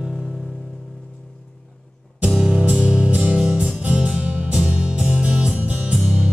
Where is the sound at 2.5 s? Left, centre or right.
Right.